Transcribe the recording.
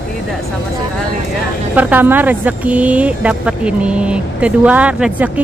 Tidak sama sekali ya. Pertama rezeki dapat ini, kedua rezeki.